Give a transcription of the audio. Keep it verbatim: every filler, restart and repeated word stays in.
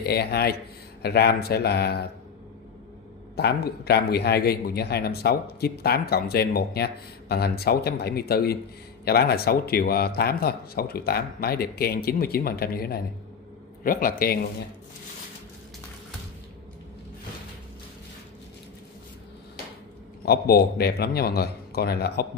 E hai, RAM sẽ là tám, RAM mười hai gi ga bai, bộ nhớ hai năm sáu, chip tám cộng Gen một nha, màn hình sáu chấm bảy mươi tư inch, giá bán là sáu triệu tám thôi, sáu triệu tám, máy đẹp keng chín mươi chín phần trăm như thế này này, rất là keng luôn nha. Oppo đẹp lắm nha mọi người, con này là Oppo.